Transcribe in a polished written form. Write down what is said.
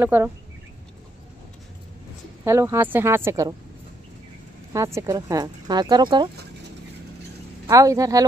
Hello करो, hello, हाथ से करो, हाथ से करो, हाँ हाँ करो करो, आओ इधर, हेलो।